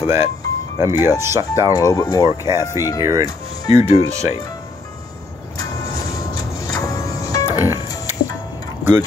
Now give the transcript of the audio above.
Of that. Let me suck down a little bit more caffeine here, and you do the same. Good.